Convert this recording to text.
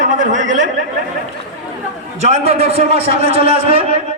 আমাদের হয়ে গেলে জয়ন্ত দেবশর্মা সামনে চলে আসবে।